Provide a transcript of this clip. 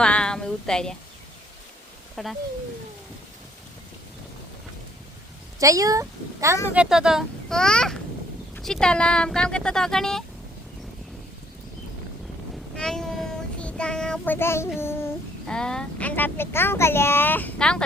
આમ ઉતાર્યા થોડા. જયું કામ તું કેતો તો? સીતારામ કામ કેતો તો ઘણી. હા. અને આપણે કામ કરીએ. કામ.